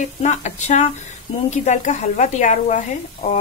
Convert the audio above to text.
इतना अच्छा मूंग की दाल का हलवा तैयार हुआ है। और।